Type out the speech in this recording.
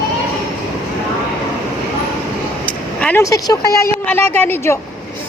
Anong seksyon kaya yung alaga ni Jo?